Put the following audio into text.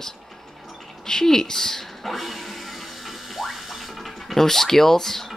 Jeez. No skills.